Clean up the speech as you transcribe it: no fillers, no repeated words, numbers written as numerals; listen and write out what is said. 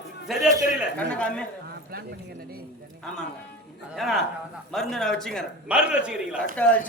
சரியா தெரியல. கண்ணு காமி. ஆமாங்க. ஏங்க மருந்து நான் வச்சுக்கிறேன். மருந்து வச்சுக்கிறீங்களா? கரெக்டா.